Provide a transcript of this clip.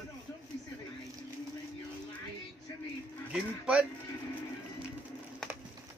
Gamepad.